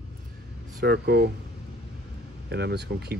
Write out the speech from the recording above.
Circle, and I'm just gonna keep